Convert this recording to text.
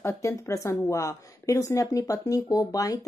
अत्यंत प्रसन्न हुआ। फिर उसने अपनी पत्नी को बाईं